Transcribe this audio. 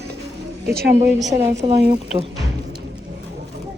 Geçen bu elbiseler falan yoktu.